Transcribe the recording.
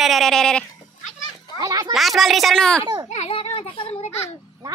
Last ball ರೀ ಶರಣು.